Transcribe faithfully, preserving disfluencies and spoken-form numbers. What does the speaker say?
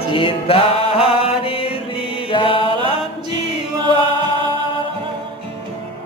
Cinta hadir di dalam jiwa.